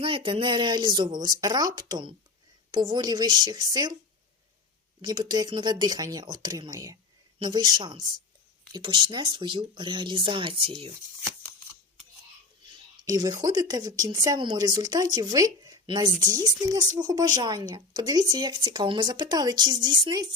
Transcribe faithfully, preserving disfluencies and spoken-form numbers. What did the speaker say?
Знаєте, не реалізовувалось. Раптом, по волі вищих сил, нібито як нове дихання отримає, новий шанс і почне свою реалізацію. І виходите в кінцевому результаті ви на здійснення свого бажання. Подивіться, як цікаво. Ми запитали, чи здійсниться.